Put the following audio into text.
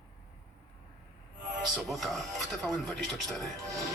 Sobota w TVN24.